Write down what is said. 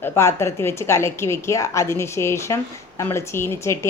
പാത്രത്തിൽ വെച്ച് കലക്കി വെക്കുക. അതിന് ശേഷം നമ്മൾ ചീനിച്ചട്ടി.